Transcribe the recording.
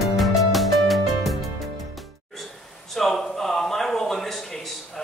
So my role in this case,